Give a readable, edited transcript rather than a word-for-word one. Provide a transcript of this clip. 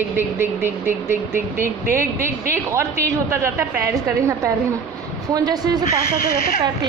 देख देख देख देख देख देख देख देख देख देख देख, और तेज होता जाता है पैर इसका। देखना पैर देखना, फोन जैसे जैसे पास आता जाता है पैर तेज।